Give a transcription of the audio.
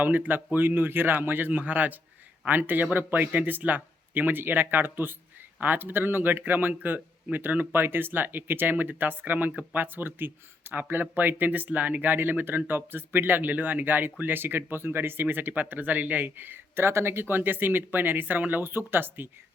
दावणीतला कोहिनूर हिरा म्हणजेच महाराज आणि त्याच्याबरोबर पैठण दिसला ते म्हणजे एडा काडतूस. आज मित्रांनो गट क्रमांक मित्रांनो 35ला 41मध्ये तास क्रमांक 5वरती आपल्याला पैठण दिसला आणि गाडीला मित्रांनो टॉपचं स्पीड लागलेलं आणि गाडी खुली अशी गटपासून गाडी सेमीसाठी पात्र झालेली आहे. तर आता नक्की कोणत्या सेमीत पळणार ही सर्वांना उत्सुकता असती.